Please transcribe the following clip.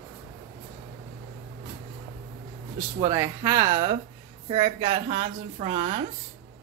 Just what I have. Here I've got Hans and Franz.